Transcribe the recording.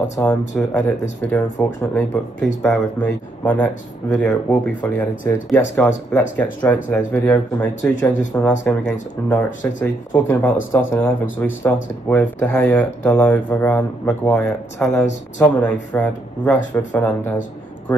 Time to edit this video, unfortunately, but please bear with me. My next video will be fully edited. Yes guys, let's get straight into today's video. We made two changes from the last game against Norwich City. Talking about the starting 11, so we started with De Gea, Dalot, Varane, Maguire, Telles, Tominay, Fred, Rashford, Fernandes,